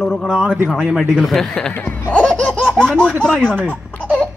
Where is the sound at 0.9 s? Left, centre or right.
Centre.